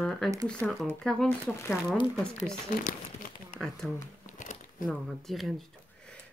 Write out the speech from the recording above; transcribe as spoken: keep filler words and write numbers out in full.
Un coussin en quarante sur quarante parce que si... Attends. Non, dis rien du tout.